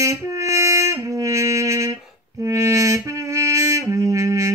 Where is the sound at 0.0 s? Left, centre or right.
Right.